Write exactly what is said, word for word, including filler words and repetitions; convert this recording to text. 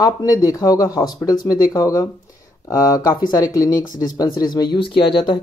आपने देखा होगा, हॉस्पिटल्स में देखा होगा, काफ़ी सारे क्लिनिक्स, डिस्पेंसरीज में यूज़ किया जाता है।